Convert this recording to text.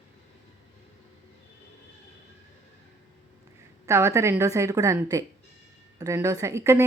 తర్వాత రెండో సైడ్ కూడా అంతే. రెండో సైడ్ ఇక్కడ.